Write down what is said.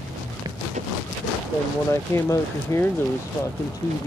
And when I came out to here, there was fucking two